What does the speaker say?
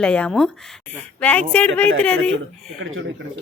అయ్యాము. Back side పోయితురు అది. ఇక్కడ చూడు, ఇక్కడ.